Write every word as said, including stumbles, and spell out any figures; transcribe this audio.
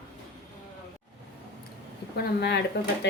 இப்போ நம்ம அடுப்பை பற்ற.